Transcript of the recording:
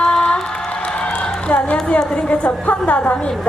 네, 안녕하세요. 드림캐쳐 판다 다미입니다.